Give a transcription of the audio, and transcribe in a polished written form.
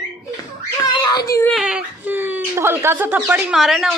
तो हल्का सा थप्पड़ ही मारा ना।